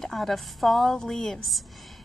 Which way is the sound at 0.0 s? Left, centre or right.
Centre.